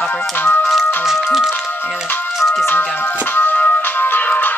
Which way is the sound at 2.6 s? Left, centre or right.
Left.